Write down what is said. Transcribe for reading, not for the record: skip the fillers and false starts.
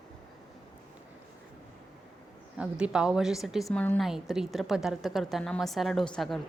अगदी पावभाजीसाठीच म्हणून नाही, तर इतर पदार्थ करताना मसाला डोसा करतो.